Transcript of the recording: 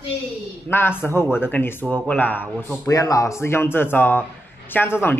对。那时候我都跟你说过了，我说不要老是用这招，像这种。